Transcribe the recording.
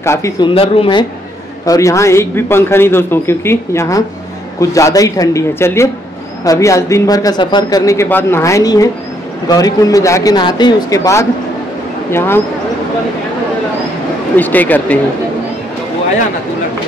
काफ़ी सुंदर रूम है और यहाँ एक भी पंखा नहीं दोस्तों, क्योंकि यहाँ कुछ ज़्यादा ही ठंडी है। चलिए अभी आज दिन भर का सफ़र करने के बाद नहाए नहीं है, गौरीकुंड में जाके नहाते हैं, उसके बाद यहाँ स्टे करते हैं। वो आया ना।